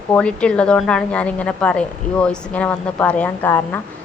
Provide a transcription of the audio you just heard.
Quality ഉള്ളതുകൊണ്ടാണ് ഞാനിങ്ങനെ ഈ വോയിസ് ഇങ്ങനെ വന്ന് പറയാൻ കാരണം.